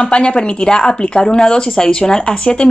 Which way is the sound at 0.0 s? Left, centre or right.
Left.